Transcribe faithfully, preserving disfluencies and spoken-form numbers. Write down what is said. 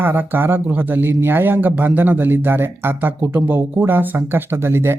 ಕಾರಾಗೃಹದಲ್ಲಿ ನ್ಯಾಯಾಂಗ ಬಂಧನದಲ್ಲಿದ್ದಾರೆ. ಆತ ಕುಟುಂಬವೂ ಕೂಡ ಸಂಕಷ್ಟದಲ್ಲಿದೆ.